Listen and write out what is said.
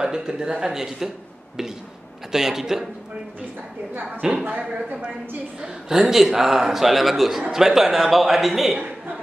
Pada kenderaan yang kita beli atau yang kita Merenjis tak ada lah. Maksudnya merenjis. Renjis. Ah, soalan bagus. Sebab tu nak bawa hadis ni.